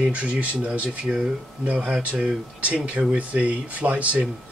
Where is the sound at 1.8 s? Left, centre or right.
Right.